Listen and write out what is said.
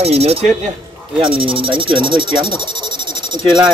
Nhìn nó chết nhé. Em thì đánh thuyền nó hơi kém rồi. Không chê like.